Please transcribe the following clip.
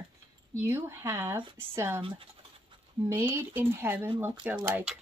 You have some Made in Heaven. Look, they're like